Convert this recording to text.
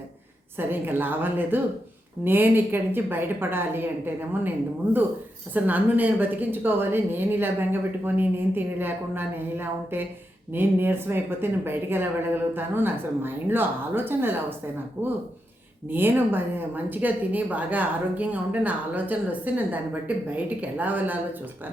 సరే ఇంకా లాభం లేదు, నేను ఇక్కడి నుంచి బయటపడాలి అంటేనేమో నేను ముందు అసలు నన్ను నేను బతికించుకోవాలి. నేను ఇలా బెంగ పెట్టుకొని నేను తిని లేకుండా నేను ఇలా ఉంటే నేను నీరసం అయిపోతే నేను బయటికి ఎలా వెళ్ళగలుగుతాను? నాకు అసలు మైండ్లో ఆలోచనలు ఎలా వస్తాయి నాకు? నేను మంచిగా తిని బాగా ఆరోగ్యంగా ఉంటే నా ఆలోచనలు వస్తే నేను దాన్ని బట్టి బయటికి ఎలా వెళ్ళాలో చూస్తాను.